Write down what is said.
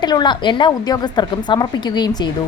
ുള്ള എല്ലാ ഉദ്യോഗസ്ഥർക്കും സമർപ്പിക്കുകയും ചെയ്തു.